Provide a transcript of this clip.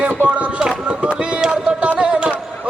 পড়ার স্বপ্নগুলি আর তো টানে না।